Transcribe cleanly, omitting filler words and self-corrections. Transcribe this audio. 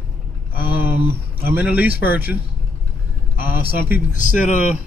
I'm in a lease purchase. Some people consider